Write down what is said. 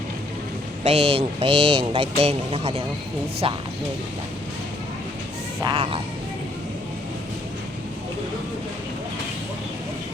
แป้งแป้งได้แป้งแล้วนะคะ เดี๋ยวซื้อสาดด้วยนะคะ สาด